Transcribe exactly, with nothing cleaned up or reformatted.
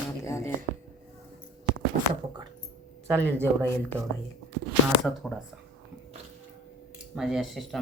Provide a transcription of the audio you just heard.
आले. असा पकड, चालेल, जेवढा येईल तेवढा येईल. हा असा थोडासा माझी असिस्टंट.